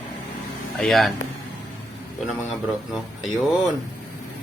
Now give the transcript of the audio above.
Ayan. Ito na mga bro, no? Ayun.